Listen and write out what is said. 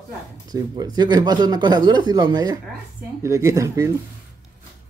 Sí, pues. Sí, que pasa una cosa dura, sí lo media. Ah, sí. Y le quita el filo.